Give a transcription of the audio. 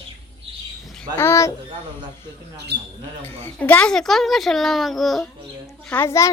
আমার গাছে কম কাঁঠাল আমাগো হাজার।